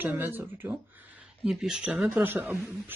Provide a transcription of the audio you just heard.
Piszczymy, córciu. Nie piszczymy. Proszę.